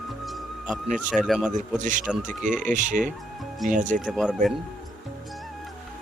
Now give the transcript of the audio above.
আপনি চাইলে আমাদের প্রতিষ্ঠান থেকে এসে নিয়ে যেতে পারবেন।